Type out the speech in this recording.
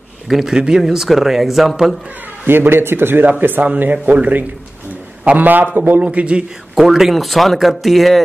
लेकिन फिर भी हम यूज कर रहे हैं। एग्जाम्पल, ये बड़ी अच्छी तस्वीर आपके सामने है, कोल्ड ड्रिंक। अब मैं आपको बोलूं कि जी कोल्ड ड्रिंक नुकसान करती है।